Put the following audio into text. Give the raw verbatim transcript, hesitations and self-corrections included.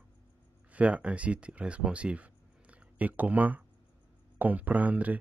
Faire un site responsive et comment comprendre.